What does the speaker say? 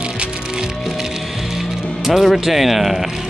Another retainer.